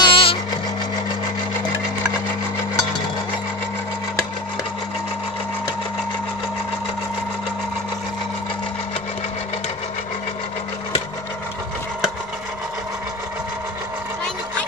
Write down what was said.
(no speech)